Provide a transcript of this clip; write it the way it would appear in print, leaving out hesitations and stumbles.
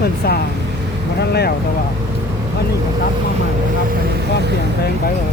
พิ่นสร้างบ่ทันแล้วแต่ว่า วันนี้ก็กลับมาใหม่นะครับก็เห็นความเปลี่ยนแปลงไปว่า